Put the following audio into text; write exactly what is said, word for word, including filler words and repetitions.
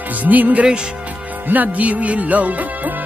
Z njim greš na divji lov.